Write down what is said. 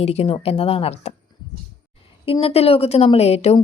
എന്നതാണ് അർത്ഥം. ഇന്നത്തെ ലോകത്ത് നമ്മൾ ഏറ്റവും